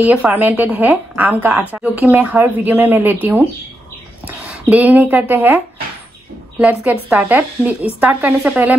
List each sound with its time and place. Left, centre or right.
0.0 s speech: centre
6.6 s speech: centre